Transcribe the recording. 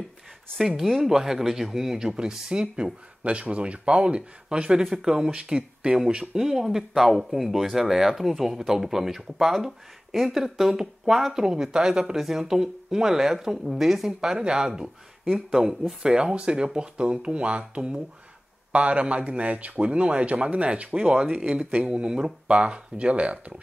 Seguindo a regra de Hund e o princípio da exclusão de Pauli, nós verificamos que temos um orbital com dois elétrons, um orbital duplamente ocupado, entretanto, quatro orbitais apresentam um elétron desemparelhado. Então, o ferro seria, portanto, um átomo paramagnético. Ele não é diamagnético e, olhe, ele tem um número par de elétrons.